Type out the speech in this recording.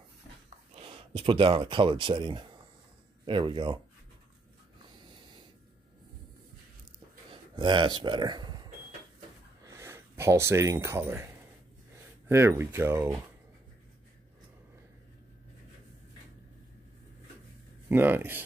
Let's put that on a colored setting. There we go. That's better. Pulsating color. There we go. Nice.